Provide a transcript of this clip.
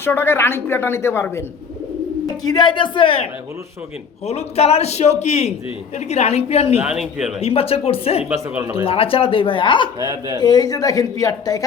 টাকায় রানিং পেয়ারটা নিতে পারবেন। কি দেখাইতেছে? ভাই, হলুদ শৌখিন। হলুদ কালার শোকিং। জি। এটা কি রানিং পেয়ার নি? রানিং পেয়ার ভাই। ডিম বাচ্চা করছে? ডিম বাচ্চা করানো ভাই। লাড়াচাড়া দেয় ভাই। হ্যাঁ, দেন। এই যে দেখেন পেয়ারটা।